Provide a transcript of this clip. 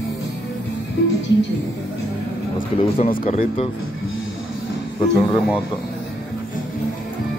Los que les gustan los carritos, control remoto.